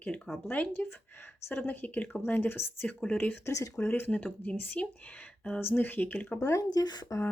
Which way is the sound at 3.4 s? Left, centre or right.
Left.